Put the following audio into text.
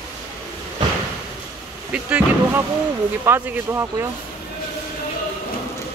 삐뚤기도 하고 목이 빠지기도 하고요.